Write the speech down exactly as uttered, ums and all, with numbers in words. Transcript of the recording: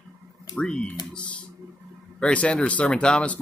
Brees. Barry Sanders, Thurman Thomas.